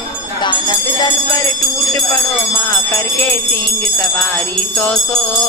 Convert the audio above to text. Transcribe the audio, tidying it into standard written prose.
दानव दल पर टूट पड़ो माँ करके सिंह सवारी सौ सौ।